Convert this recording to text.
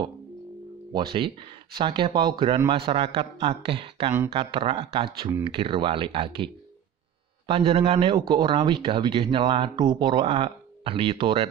Wose sakeh paugeran masyarakat akeh kang katerak kajungkir walikake. Panjenengane uga ora wigah-wigih nyelathu para ahli Taurat.